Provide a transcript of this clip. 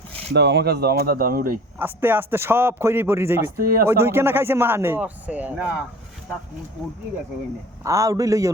দাও আমার কাছে দাও, আমার দাদা, আমি উড়াই। আস্তে আস্তে সব খৈরি পড়ি যাইবে। ওই আস্তে আস্তে। দুই কেনা খাইছে মা নেই। না, তা উঠে গেছে ওই। উড়ি লইয়া।